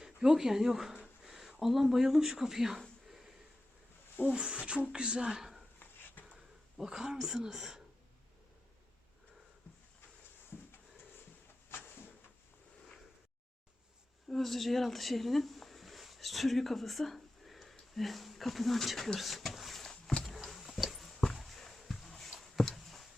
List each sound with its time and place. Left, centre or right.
0.0 s speech: centre
3.1 s sniff: centre
4.3 s speech: centre
11.7 s a sound: left
14.3 s speech: centre
20.2 s a sound: centre